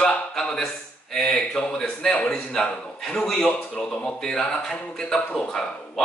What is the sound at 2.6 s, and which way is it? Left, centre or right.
Speech, centre.